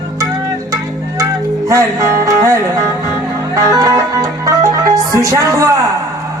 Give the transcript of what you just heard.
Hello hello Sushant Buwa.